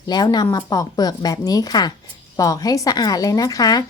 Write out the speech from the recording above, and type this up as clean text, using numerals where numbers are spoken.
แล้วนำมาปอกเปลือกแบบนี้ค่ะ ปอกให้สะอาดเลยนะคะ